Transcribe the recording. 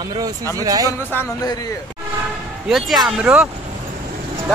हाम्रो सुजी भाइ। चिकनको सानो भन्दाखेरि यो चाहिँ हाम्रो।